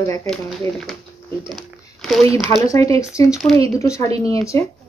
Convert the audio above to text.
দেখাই তোমাকে, দেখো এইটা। তো ওই ভালো শাড়িটা এক্সচেঞ্জ করে এই দুটো শাড়ি নিয়েছে।